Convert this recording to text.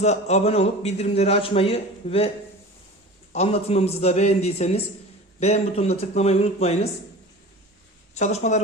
Abone olup bildirimleri açmayı ve anlatımımızı da beğendiyseniz beğen butonuna tıklamayı unutmayınız. Çalışmalar.